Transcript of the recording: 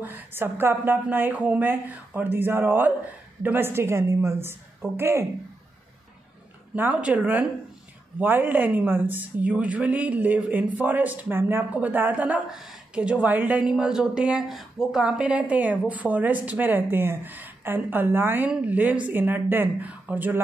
सबका अपना अपना एक होम है और these are all domestic animals. Okay, now children, wild animals usually live in forest. Ma'am ने आपको बताया था ना कि जो वाइल्ड एनिमल्स होते हैं वो कहाँ पे रहते हैं, वो फॉरेस्ट में रहते हैं। And a lion lives in a den, और जो